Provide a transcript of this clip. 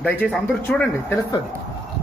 దయచేసి అందరూ చూడండి, తెలుస్తుంది.